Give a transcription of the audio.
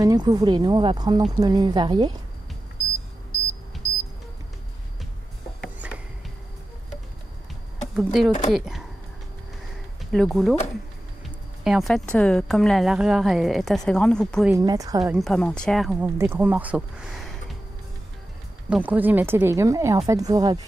Menu que vous voulez. Nous, on va prendre donc menu varié. Vous déloquez le goulot. Et en fait, comme la largeur est assez grande, vous pouvez y mettre une pomme entière ou des gros morceaux. Donc vous y mettez les légumes et en fait vous